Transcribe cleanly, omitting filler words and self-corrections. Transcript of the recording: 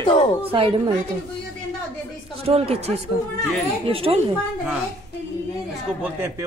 तो साइड में है तो। स्टॉल किस चीज का? ये स्टॉल है? हाँ, इसको बोलते हैं।